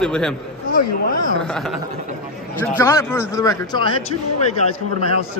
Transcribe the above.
With him. Oh, you wow. John, for the record, so I had two Norway guys come over to my house.